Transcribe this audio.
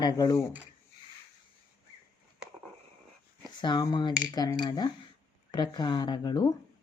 ಸಾಮಾಜೀಕರಣದ ಪ್ರಕಾರಗಳು.